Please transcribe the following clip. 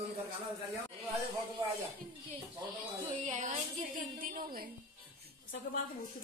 इनके कोई आएगा, इनके तीन तीन हो गए। सबके बाल।